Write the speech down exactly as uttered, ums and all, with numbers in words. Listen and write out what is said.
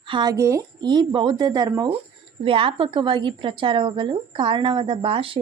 ಹಾಗೆಯೇ ಈ ಬೌದ್ಧ ಧರ್ಮವು ವ್ಯಾಪಕವಾಗಿ ಪ್ರಚಾರವಾಗಲು ಕಾರಣವಾದ ಭಾಷೆ.